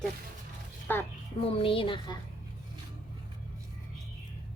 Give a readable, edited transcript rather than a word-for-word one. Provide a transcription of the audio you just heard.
จะ ตัดมุมนี้นะคะ